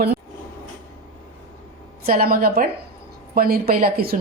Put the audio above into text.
चला मग आपण पनीर पहिला किसून.